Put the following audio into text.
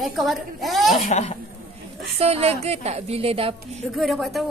Rekod baru. Eh. So lega tak bila dah Lega dapat tahu.